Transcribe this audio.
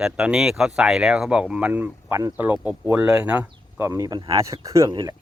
แต่ตอนนี้เขาใส่แล้วเขาบอกมันควันตลบอบอวนเลยเนาะก็มีปัญหาชักเครื่องนี่แหละ